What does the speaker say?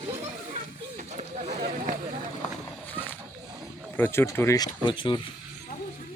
প্রচুর টুরিস্ট, প্রচুর।